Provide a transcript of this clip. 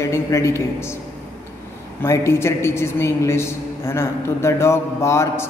Predicates. My teacher teaches me English, है ना। तो the dog barks.